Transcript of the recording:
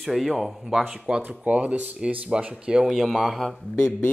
Isso aí, ó, um baixo de 4 cordas. Esse baixo aqui é um Yamaha BB.